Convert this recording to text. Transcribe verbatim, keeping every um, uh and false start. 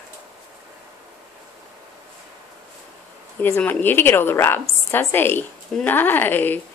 He doesn't want you to get all the rubs, does he? No.